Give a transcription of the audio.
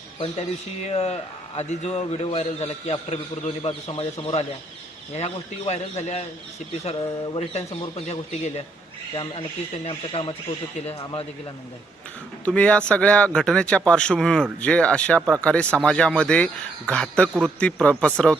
पण त्या दिवशी आधी जो व्हिडिओ व्हायरल झाला की आफ्टर बिफोर दोन्ही बाजू समाजासमोर आल्या, ह्या गोष्टी व्हायरल झाल्या. CP sir वरिष्ठांसमोर पण ह्या गोष्टी गेल्या. त्या नक्कीच त्यांनी आमच्या कामाचं कौतुक केलं, आम्हाला देखील आनंद आहे. तुम्ही या सगळ्या घटनेच्या पार्श्वभूमीवर जे अशा प्रकारे समाजामध्ये घातक वृत्ती पसरवतात.